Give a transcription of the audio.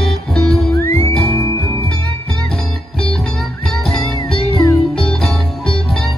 (no speech)